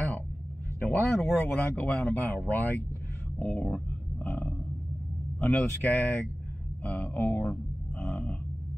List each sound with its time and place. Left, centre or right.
0.7 s speech: left